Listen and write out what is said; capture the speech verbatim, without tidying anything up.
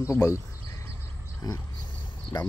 Có bự. Động.